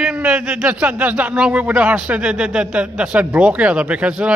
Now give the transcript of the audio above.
There's nothing wrong with a horse that's not broke either, because